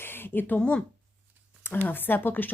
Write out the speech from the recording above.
І тому все поки що.